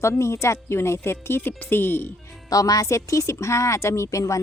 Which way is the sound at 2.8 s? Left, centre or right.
Left.